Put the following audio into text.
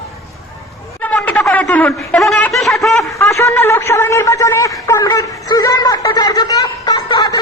মণ্ডিত করে তুলুন এবং একই সাথে আসন্ন লোকসভা নির্বাচনে কমরেড সৃজন ভট্টাচার্যকে কাস্তে।